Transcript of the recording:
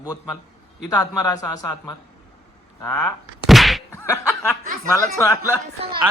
बोत मार इथं, हात मार, असा असा हात मार. हा, मलाच मारला.